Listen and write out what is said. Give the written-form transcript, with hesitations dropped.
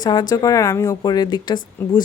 সাহায্য করে আর আমি ওপরের দিকটা বুঝে।